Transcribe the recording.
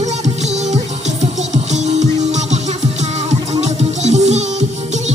Ever feel so paper thin, like a house of cards, one blow from caving in? Do you?